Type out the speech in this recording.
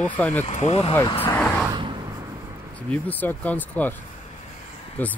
Eine Torheit. Die Bibel sagt ganz klar, das